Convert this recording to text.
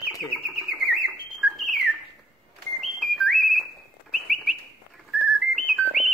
ठीक।